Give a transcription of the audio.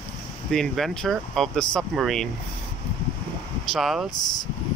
The inventor of the submarine, Charles.